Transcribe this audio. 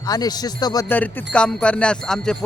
आणि शिस्तबद्ध रीतीत काम करण्यास आमचे.